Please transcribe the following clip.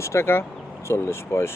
টাকা 40 পয়সা।